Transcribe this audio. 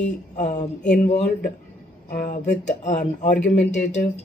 Involved with an argumentative.